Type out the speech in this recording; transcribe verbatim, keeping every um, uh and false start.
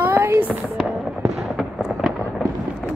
Guys.